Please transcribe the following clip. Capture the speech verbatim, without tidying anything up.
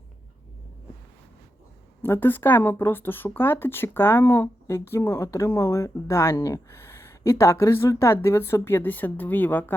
Натискаємо просто "Шукати", чекаємо, які ми отримали дані. І так, результат дев'ятсот п'ятдесят дві вакансії.